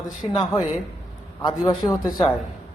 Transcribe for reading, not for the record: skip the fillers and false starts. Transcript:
বাংলাদেশি না হয়ে আদিবাসী হতে চায়।